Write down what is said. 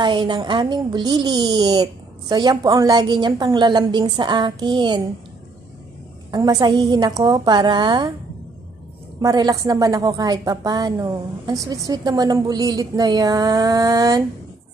Ng aming bulilit. So, yan po ang lagi niyang panglalambing sa akin. Ang masahihin ako para marelax naman ako kahit papano. Ang sweet-sweet naman ng bulilit na yan.